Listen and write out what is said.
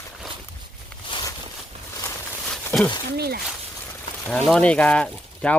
ทำนี่แหละ นอนนี่ก็จะเอา